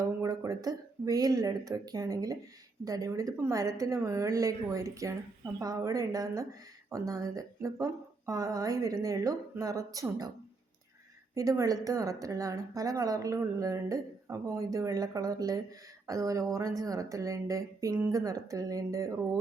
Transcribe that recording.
കൂടെ കൊടുത്ത് വെയിലെടുത്ത് വെക്കുകയാണെങ്കിൽ ഇത് അടിപൊളി. ഇതിപ്പോൾ മരത്തിന്റെ മുകളിലേക്ക് പോയിരിക്കുകയാണ്. അപ്പോൾ അവിടെ ഉണ്ടാകുന്ന ഒന്നാണിത്. ഇതിപ്പം ആയി വരുന്നേ ഉള്ളൂ, നിറച്ചും ഉണ്ടാവും. ഇത് വെളുത്ത നിറത്തിലുള്ളതാണ്, പല കളറിലും ഉള്ളതുണ്ട്. അപ്പോൾ ഇത് വെള്ള കളറിൽ, അതുപോലെ ഓറഞ്ച് നിറത്തിലുണ്ട്, പിങ്ക് നിറത്തിലുണ്ട്, റോസ്.